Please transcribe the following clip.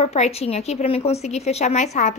Por pertinho aqui pra mim conseguir fechar mais rápido.